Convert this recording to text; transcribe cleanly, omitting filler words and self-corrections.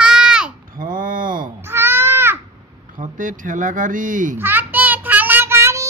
ঠ। ঠতে ঠেলাগাড়ি। ঠতে ঠেলাগাড়ি।